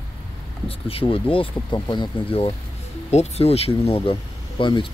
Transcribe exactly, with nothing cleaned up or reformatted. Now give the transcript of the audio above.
Бесключевой доступ, там, понятное дело. Опций очень много. Память.